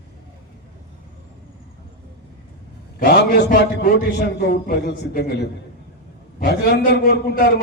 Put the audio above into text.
Congress party కోటేషన్తో ప్రజలు సిద్ధంగా లేరు. ప్రజలందరూ కోరుకుంటారు.